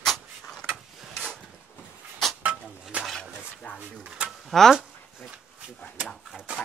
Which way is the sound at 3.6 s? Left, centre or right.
Left.